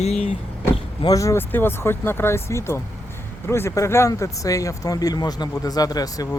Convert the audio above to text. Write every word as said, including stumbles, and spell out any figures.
І може вести вас хоч на край світу. Друзі, переглянути цей автомобіль можна буде за адресою.